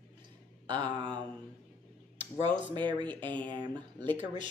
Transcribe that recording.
Rosemary and licorice.